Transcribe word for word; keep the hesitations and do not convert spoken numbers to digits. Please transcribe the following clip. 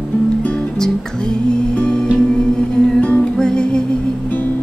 To clear away.